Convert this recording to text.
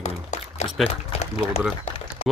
Успех! Благодаря.